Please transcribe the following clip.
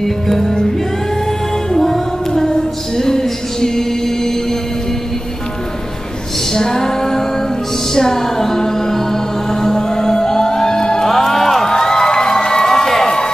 个愿望和自己想象。谢谢。